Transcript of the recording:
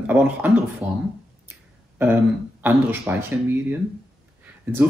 Aber auch noch andere Formen, andere Speichermedien. Insofern.